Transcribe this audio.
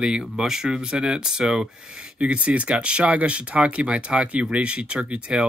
Mushrooms in it. So you can see it's got chaga, shiitake, maitake, reishi, turkey tail,